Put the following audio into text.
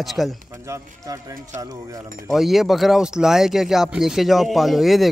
आजकल। पंजाब का ट्रेंड चालू हो गया अल्हम्दुलिल्लाह। और ये बकरा उस लायक है कि आप लेके जाओ पालो। ये।